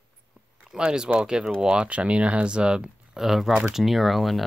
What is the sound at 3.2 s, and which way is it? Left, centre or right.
Speech, centre.